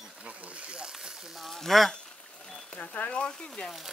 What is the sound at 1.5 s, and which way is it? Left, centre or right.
Speech, centre.